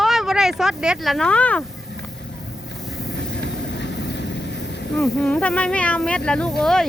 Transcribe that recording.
ยบ่ได้ซอสเด็ดละเนาะ อือหือทำไมไม่เอาเม็ดล่ะลูกเอ้ย